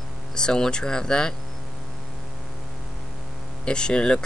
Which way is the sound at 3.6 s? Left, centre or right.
Left.